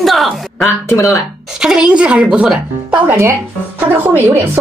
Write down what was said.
到啊，听不到了。它这个音质还是不错的，但我感觉它这个后面有点。